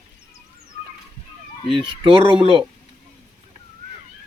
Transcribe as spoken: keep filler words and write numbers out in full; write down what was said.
ఈ స్టోర్ రూమ్లో.